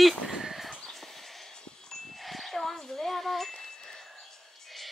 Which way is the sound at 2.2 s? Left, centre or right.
Centre.